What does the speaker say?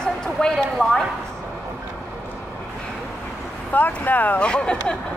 To wait in line? Fuck no.